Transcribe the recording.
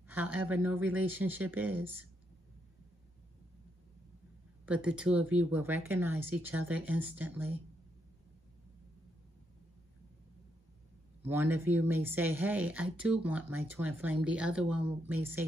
However, no relationship is. But the two of you will recognize each other instantly. One of you may say, hey, I do want my twin flame. The other one may say,